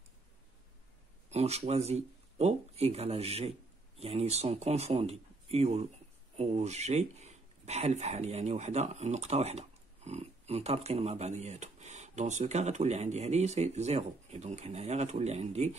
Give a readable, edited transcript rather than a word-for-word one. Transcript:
On choisit O égale à G، يعني sont confondus، U و G بحال بحال، يعني وحده نقطة وحده، منطبقين مع بعضياتهم. Dans ce cas غتولي عندي هذه c'est zéro. Donc هنايا غتولي عندي.